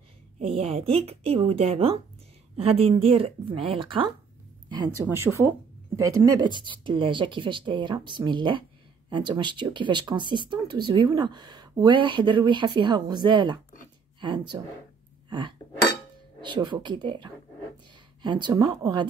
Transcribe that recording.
هي هذيك. ايوا ودابا غادي ندير بمعلقه. ها نتوما شوفوا بعد ما باتت في الثلاجة كيفاش دايرة، بسم الله. ها نتوما شفتوا كيفاش consistante وزويونه، واحد الرويحه فيها غزاله. ها نتوما ها شوفوا كي دايرة، ها نتوما. وغادي.